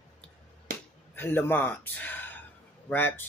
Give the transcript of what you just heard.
Lamont, Rap.